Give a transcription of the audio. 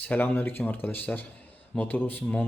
Selamünaleyküm arkadaşlar. Motorumuz.